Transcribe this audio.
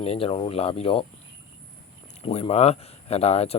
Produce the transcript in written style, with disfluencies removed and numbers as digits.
နေကျွန်တော်တို့လာပြီးတော့ဝင်ပါ။အဲဒါကျွန်